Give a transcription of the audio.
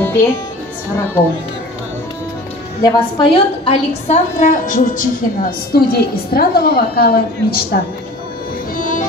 Борьбе с врагом. Для вас поет Александра Журчихина, студия эстрадного вокала «Мечта».